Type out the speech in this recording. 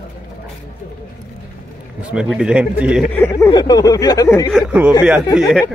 उसमें भी डिजाइन चाहिए। वो भी आती है।